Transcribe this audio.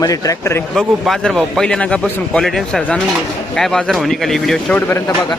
मध्ये ट्रॅक्टर आहे. बघू बाजारभाव पहिल्या नगापासून क्वालिटीनुसार जाणून घेऊ काय बाजार होणे निघाले. व्हिडिओ शेवटपर्यंत बघा.